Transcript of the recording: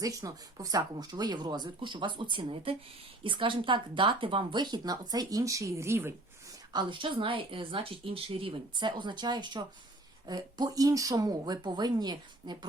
Фізично, по всякому, що ви є в розвитку, щоб вас оцінити і, скажімо так, дати вам вихід на оцей інший рівень. Але що значить інший рівень? Це означає, що по-іншому ви повинні.